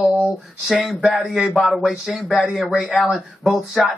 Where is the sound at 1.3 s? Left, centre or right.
Centre.